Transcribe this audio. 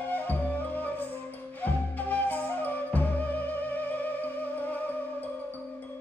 (no speech)